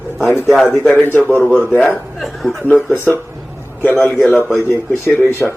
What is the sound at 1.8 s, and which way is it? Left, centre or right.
Speech, centre.